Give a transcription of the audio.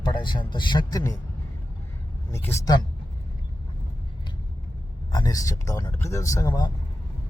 పడేసేంత శక్తిని నీకు ఇస్తాను అనేసి చెప్తా ఉన్నాడు. ప్రియమైన సంగమా.